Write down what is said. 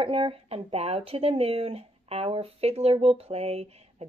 Partner and bow to the moon. Our fiddler will play a